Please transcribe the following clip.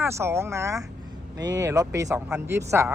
52 นะ นี่รถปี 2023